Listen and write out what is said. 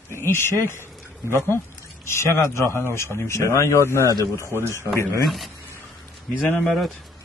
به این شکل نگاه کن چقدر راحت آبش خالی می‌شه. به من یاد نداده بود خودش. ببین می‌زنم برات.